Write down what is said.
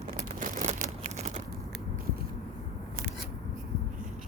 (no speech)